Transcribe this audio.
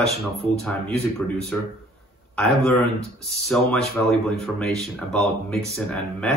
Professional full-time music producer, I've learned so much valuable information about mixing and